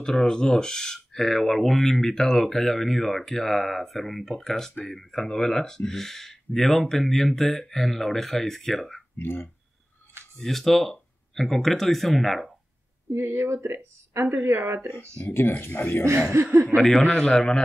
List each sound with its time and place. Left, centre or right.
0.0 s speech: centre
9.2 s speech: left
10.4 s speech: centre
13.1 s speech: right
14.2 s a woman's voice: right
15.2 s speech: left
16.1 s speech: right
16.6 s a man's voice: centre